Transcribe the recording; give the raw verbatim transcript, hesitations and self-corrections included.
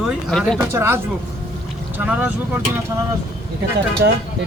আর এটা হচ্ছে রাজভোগ, ছানা রাজভোগ, অরিজিনাল ছানা রাজভোগ। এটা চারটা।